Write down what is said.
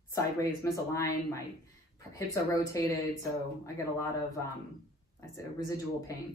Sideways, misaligned, my hips are rotated, so I get a lot of, I say, residual pain.